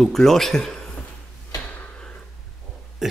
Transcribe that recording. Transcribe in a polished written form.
Su closet.